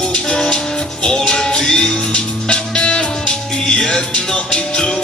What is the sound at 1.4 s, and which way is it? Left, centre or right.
Music, centre.